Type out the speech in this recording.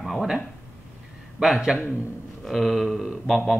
មកណា។ បាទ អញ្ចឹងអឺបងបង